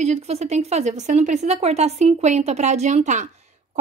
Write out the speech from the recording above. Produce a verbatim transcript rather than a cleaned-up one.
Que você tem que fazer. Você não precisa cortar cinquenta pra adiantar.